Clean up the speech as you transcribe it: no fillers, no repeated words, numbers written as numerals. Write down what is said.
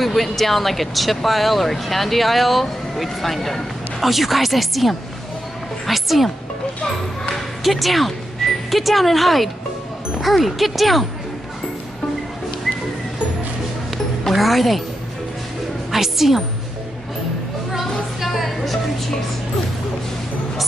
We went down like a chip aisle or a candy aisle, we'd find them. Oh, you guys, I see them. I see them. Get down. Get down and hide. Hurry, get down. Where are they? I see them. We're almost done. Where's cream cheese?